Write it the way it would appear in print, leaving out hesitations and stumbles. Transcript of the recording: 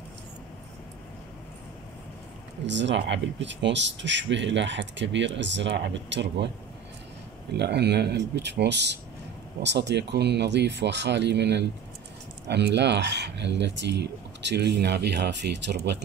الزراعة بالبيتموس تشبه إلى حد كبير الزراعة بالتربة، إلا أن البيتموس وسط يكون نظيف وخالي من الأملاح التي ابتلينا بها في تربتنا.